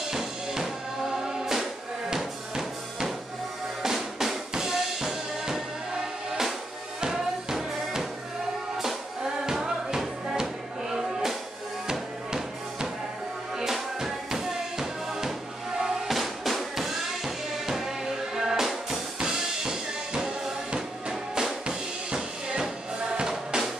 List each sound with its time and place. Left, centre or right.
0.0 s drum: centre
1.1 s music: centre
3.8 s drum: centre
7.0 s music: centre
13.6 s music: centre
19.1 s music: centre